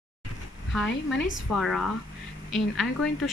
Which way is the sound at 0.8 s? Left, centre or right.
Left.